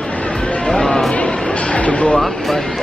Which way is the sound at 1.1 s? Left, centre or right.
Left.